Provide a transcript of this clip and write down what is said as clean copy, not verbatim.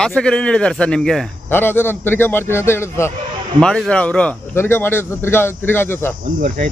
ಶಾಸಕರು ಏನು ಹೇಳಿದ್ದಾರೆ ಸರ್ ನಿಮಗೆ? ಸರ್, ಅದೇ ನಾನು ತನಿಖೆ ಮಾಡ್ತೀನಿ ಅಂತ ಹೇಳಿದ್ರು ಸರ್. ಮಾಡಿದ್ರ ಅವರು? ತನಿಖೆ ಮಾಡಿ ಸರ್, ತಿರ್ಗಾ ತಿರ್ಗಾ ಸರ್. ಒಂದು ವರ್ಷ.